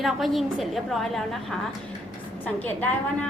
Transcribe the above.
เราก็ยิงเสร็จเรียบร้อยแล้วนะคะ สังเกตได้ว่าหน้า